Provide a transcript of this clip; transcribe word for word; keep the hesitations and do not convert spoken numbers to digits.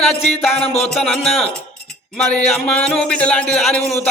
నచ్చి తానం పోతానన్నా. మరి అమ్మ నువ్వు బిడ్డ లాంటి దానివి నువ్వు.